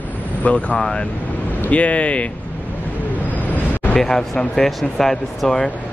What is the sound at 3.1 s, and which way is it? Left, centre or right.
Vehicle, left.